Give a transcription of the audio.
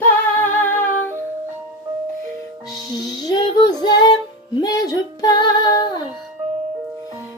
Pars. Je vous aime, mais je pars.